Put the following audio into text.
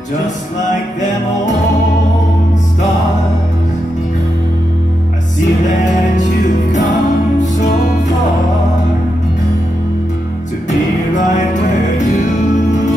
Just like them old stars, I see that you've come so far to be right where you.